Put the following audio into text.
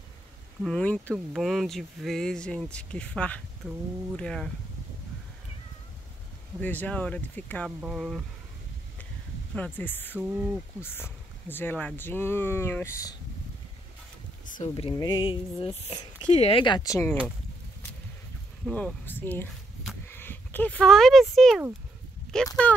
Muito bom de ver, gente, que fartura. Veja a hora de ficar bom. Fazer sucos, geladinhos, sobremesas. Que é, gatinho? Nossa. Que foi, bichinho? Que foi?